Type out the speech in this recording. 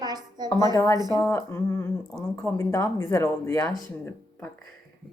Ama galiba onun kombini daha mı güzel oldu ya şimdi bak.